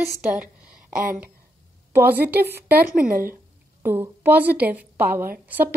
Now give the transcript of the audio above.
Resistor and positive terminal to positive power supply.